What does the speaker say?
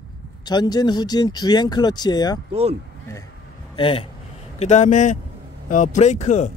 전진, 후진, 주행 클러치예요. 돈. 예. 그 다음에 브레이크.